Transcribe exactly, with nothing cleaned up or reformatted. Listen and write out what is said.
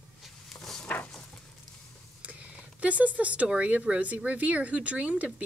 This is the story of Rosie Revere, who dreamed of